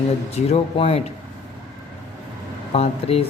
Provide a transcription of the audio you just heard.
0.35.